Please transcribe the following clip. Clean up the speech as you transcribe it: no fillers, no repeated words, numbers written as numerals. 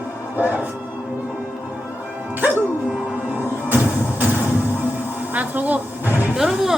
아, 저거 여러분.